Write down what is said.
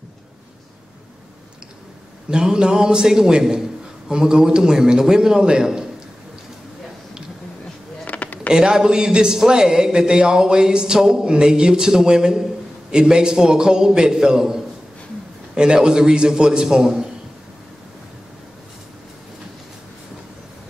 No, I'm going to say the women. I'm going to go with the women. The women are left. And I believe this flag that they always tote and they give to the women, it makes for a cold bedfellow. And that was the reason for this poem.